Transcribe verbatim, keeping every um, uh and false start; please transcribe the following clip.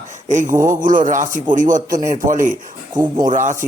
এই গ্রহগুলোর রাশি পরিবর্তনের ফলে কুম্ভ রাশি।